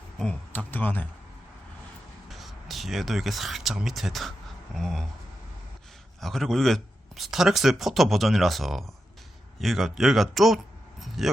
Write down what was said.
오, 딱딱하네. 뒤에도 이게 살짝 밑에도. 아, 그리고 이게 스타렉스 포터 버전이라서 여기가.